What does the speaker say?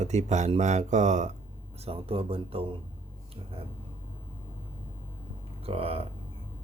ที่ผ่านมาก็2ตัวบนตรง นะครับ ก็